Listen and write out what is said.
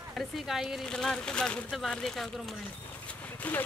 அரிசி, காய்கறி இதெல்லாம் இருக்குது. கொடுத்த பாரதி அக்காவுக்கு ரொம்ப நன்றி.